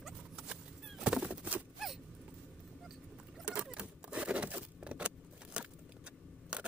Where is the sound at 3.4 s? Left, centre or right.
Centre.